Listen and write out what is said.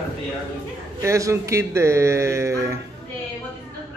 Es un kit de...